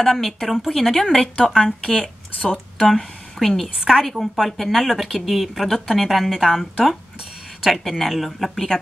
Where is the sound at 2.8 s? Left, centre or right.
Centre.